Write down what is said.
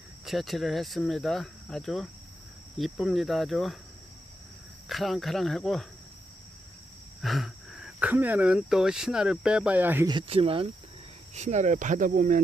채취를 했습니다. 아주 이쁩니다. 아주 카랑카랑하고 크면은 또 신화를 빼봐야 알겠지만 신화를 받아보면.